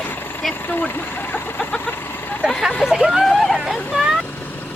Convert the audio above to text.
เจ็บตูด แต่ถ้าไม่ใช่อย่างนี้